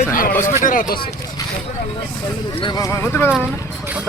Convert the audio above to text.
Bus పెట్టారా? Bus.